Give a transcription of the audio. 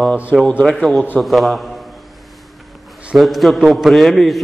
се е отрекал от Сатана, след като приеме